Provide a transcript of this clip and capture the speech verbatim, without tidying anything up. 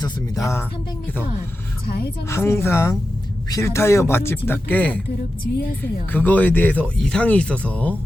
있었습니다. 그래서 항상 휠타이어 맛집답게 그거에 대해서 이상이 있어서.